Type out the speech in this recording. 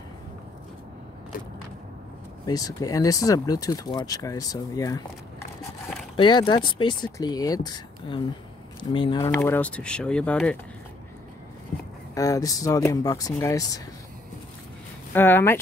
Basically, and this is a Bluetooth watch, guys, so yeah. But yeah, that's basically it. I mean, I don't know what else to show you about it. This is all the unboxing, guys. I might